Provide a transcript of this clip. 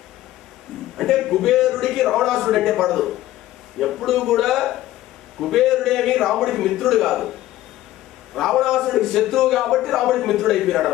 అంటే కుబేరుడికి రావణాసురుడు అంటే పడదు. ఎప్పుడూ కూడా కుబేరుడేమి రాముడికి మిత్రుడు కాదు, రావణాసురుడికి శత్రువు కాబట్టి రాముడికి మిత్రుడు అయిపోయినాడు.